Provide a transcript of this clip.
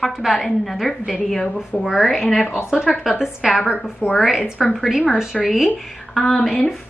Talked about in another video before, and I've also talked about this fabric before. It's from Pretty Mercerie in